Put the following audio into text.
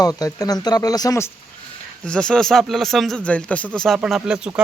होत आहेत, त्यानंतर आपल्याला समजतं. जसं जसं आपल्याला समजत जाईल तसं तसं आपण आपल्या चुका.